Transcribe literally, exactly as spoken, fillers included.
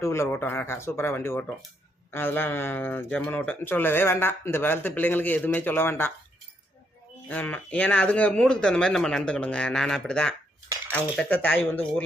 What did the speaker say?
Two wheeler ஓட்டும், அழகாக சூப்பராக வண்டி ஓட்டும். அதெல்லாம் ஜம்முன்னு ஓட்டும். சொல்லவே வேண்டாம். இந்த காலத்து பிள்ளைங்களுக்கு எதுவுமே சொல்ல வேண்டாம். ஆமாம், ஏன்னா அதுங்க மூடுக்கு தகுந்த மாதிரி நம்ம நடந்துக்கணுங்க. நான் அப்படி தான். அவங்க பெற்ற தாய் வந்து ஊரில்.